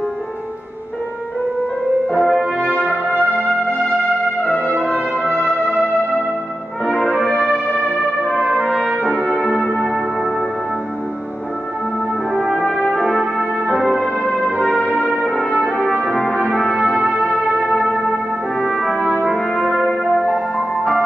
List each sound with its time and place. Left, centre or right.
2.1 s brass instrument: centre
4.5 s brass instrument: left
6.9 s music: centre
9.4 s music: centre
12.7 s brass instrument: centre
13.2 s music: centre
16.1 s brass instrument: centre
17.2 s music: centre
18.7 s brass instrument: centre
19.9 s music: centre